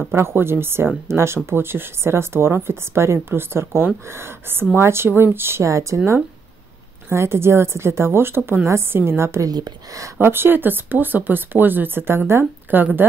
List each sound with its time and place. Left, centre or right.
0.1 s speech: right
7.1 s speech: right
9.5 s speech: right
10.2 s speech: right